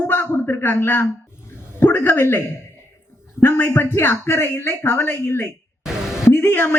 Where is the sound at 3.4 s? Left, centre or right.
Left.